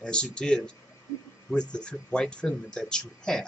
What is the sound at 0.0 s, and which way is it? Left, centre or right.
Speech, centre.